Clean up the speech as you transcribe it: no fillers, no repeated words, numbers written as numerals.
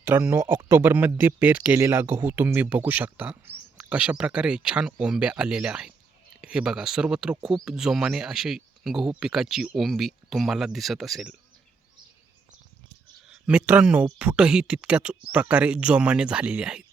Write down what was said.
मित्रांनो, ऑक्टोबरमध्ये पेर केलेला गहू तुम्ही बघू शकता कशा प्रकारे छान ओंब्या आलेल्या आहेत. हे बघा, सर्वत्र खूप जोमाने अशी गहू पिकाची ओंबी तुम्हाला दिसत असेल. मित्रांनो, फुटही तितक्याच प्रकारे जोमाने झालेली आहेत.